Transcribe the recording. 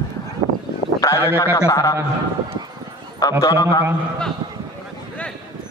Tie breaker का सहारा अब दोनों का।